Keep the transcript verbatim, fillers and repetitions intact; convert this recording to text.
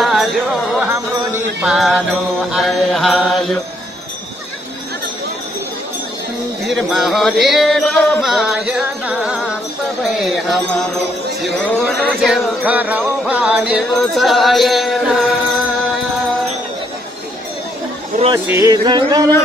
हाम्रो नि पालो आइहाल्यो। भिरमा हरेको माया तपाईँ हाम्रो जिउनु जेल खराउ भनेको छैन। रोसी।